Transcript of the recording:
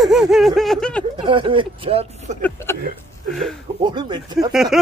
めっちゃ熱い。俺めっちゃ熱い。